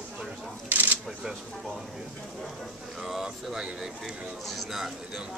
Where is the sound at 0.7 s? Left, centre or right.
Right.